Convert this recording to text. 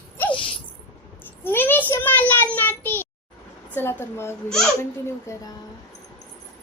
मी लाल माती. चला तर मग व्हिडिओ कंटिन्यू करा.